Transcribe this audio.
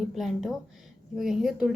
Plant ಇವಾಗ ಹೆಂಗೆ.